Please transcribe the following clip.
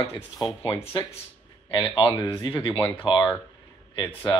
It's 12.6, and on the Z51 car, it's